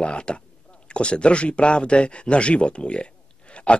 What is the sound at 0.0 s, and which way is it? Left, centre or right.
Speech, left.